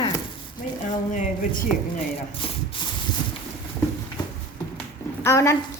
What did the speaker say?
ไม่เอาไงไปฉีกไงล่ะ เอานั้น